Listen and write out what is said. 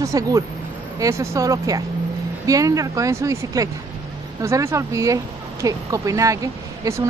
Seguro, eso es todo lo que hay. Vienen y recogen su bicicleta. No se les olvide que Copenhague es una